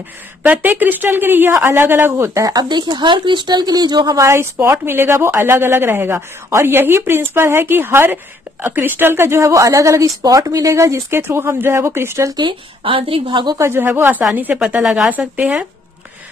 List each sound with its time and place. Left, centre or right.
0.4 s speech: right
2.4 s speech: right
4.2 s speech: right
9.5 s speech: right
13.6 s a woman's voice: right
14.8 s speech: centre
15.0 s a woman's voice: right